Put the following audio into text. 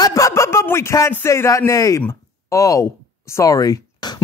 But we can't say that name! Oh, sorry.